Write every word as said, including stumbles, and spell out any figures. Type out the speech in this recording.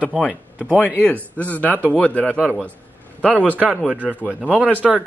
The point. The point is, this is not the wood that I thought it was. I thought it was cottonwood driftwood. The moment I started